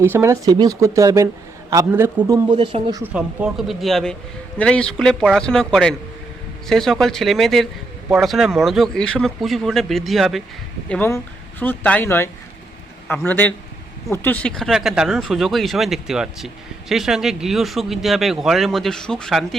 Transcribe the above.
এই সময় সেভিংস করতে পারবেন। আপনাদের কুটুম্বদের সঙ্গে সুসম্পর্ক বৃদ্ধি হবে। যারা স্কুলে পড়াশোনা করেন সেই সকল ছেলেমেয়েদের পড়াশোনার মনোযোগ এই সময় প্রচুর পরিমাণে বৃদ্ধি হবে। এবং শুধু তাই নয়, আপনাদের উচ্চশিক্ষাটার একটা দারুণ সুযোগও এই সময় দেখতে পাচ্ছি। সেই সঙ্গে গৃহ সুখ বৃদ্ধি হবে, ঘরের মধ্যে সুখ শান্তি।